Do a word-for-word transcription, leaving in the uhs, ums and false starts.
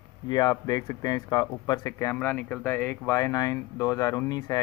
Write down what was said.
ये आप देख सकते हैं, इसका ऊपर से कैमरा निकलता है। एक वाई नाइन दो हज़ार उन्नीस है।